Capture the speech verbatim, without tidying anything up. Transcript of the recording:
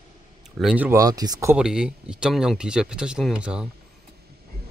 레인지로버 디스커버리 이 점 영 디젤 폐차 시동 영상.